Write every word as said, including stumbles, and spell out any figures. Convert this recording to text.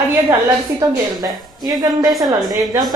और ये झालर सी तो घेर दे, ये गंदे से लग रहे जब।